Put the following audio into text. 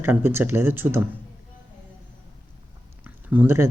కనిపించట్లేదు, చూద్దాం. ముందర.